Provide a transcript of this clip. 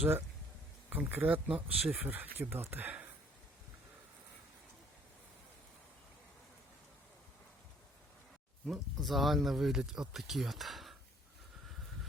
Вже конкретно шифер кидати. Ну, загальний вигляд от такий от.